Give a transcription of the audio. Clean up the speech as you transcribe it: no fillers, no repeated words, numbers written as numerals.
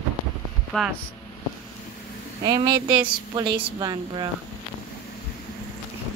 Fast. I made this police van, bro.